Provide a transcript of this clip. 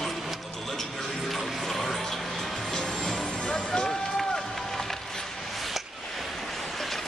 Of the legendary Audi R8.